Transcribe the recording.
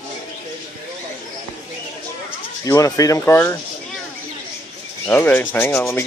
You want to feed him, Carter? Okay, hang on. Let me.